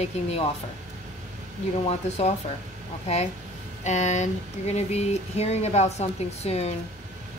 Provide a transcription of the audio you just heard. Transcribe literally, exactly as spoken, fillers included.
Taking the offer. You don't want this offer, okay? And you're gonna be hearing about something soon.